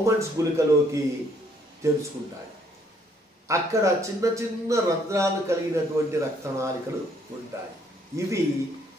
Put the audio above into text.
Bowman's గుళికలోకి తెరుచుకుంటాయి. అక్కడ చిన్న చిన్న రంధ్రాలు కలిగినటువంటి రక్తనాళికలు ఉంటాయి. ఇవి